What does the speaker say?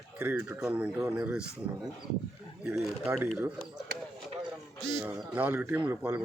Cricket tournament నిర్వహిస్తున్నాము. ఇది third year. 4 టీంలు పాల్గొ.